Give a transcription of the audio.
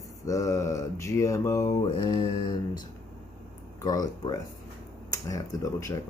GMO and garlic breath. I have to double check.